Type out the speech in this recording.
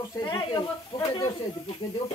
Sede, porque deu sede, porque deu.